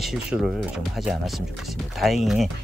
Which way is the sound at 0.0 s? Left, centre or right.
Centre.